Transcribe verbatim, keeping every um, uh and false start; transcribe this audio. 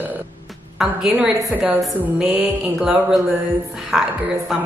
I'm getting ready to go to Meg and Glorilla's Hot Girl Summer.